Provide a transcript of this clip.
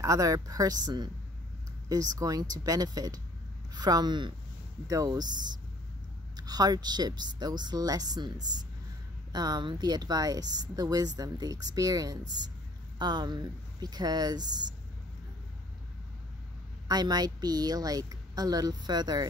Other person is going to benefit from those hardships, those lessons, the advice, the wisdom, the experience, because I might be like a little further.